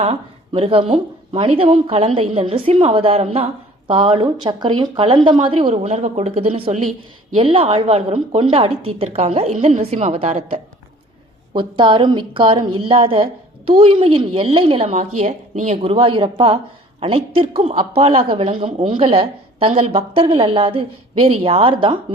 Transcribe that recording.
மிருகமும் மனிதமும் கலந்த இந்த நிருசிம்ம அவதாரம் தான் பாலும் சர்க்கரையும் கலந்த மாதிரி ஒரு உணர்வை கொடுக்குதுன்னு சொல்லி எல்லா ஆழ்வார்களும் கொண்டாடி தீர்த்திருக்காங்க இந்த நிருசிம்ம அவதாரத்தை. ஒத்தாரும் மிக்காரும் இல்லாத தூய்மையின் எல்லை நிலமாகிய நீங்க குருவாயூரப்பா, அனைத்திற்கும் அப்பாலாக விளங்கும் உங்களை தங்கள் பக்தர்கள் அல்லாது வேறு யார்தான்